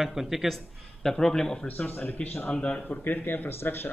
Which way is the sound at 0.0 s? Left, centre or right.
Centre.